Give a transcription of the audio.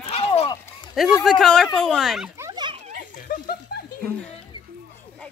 This is the colorful one.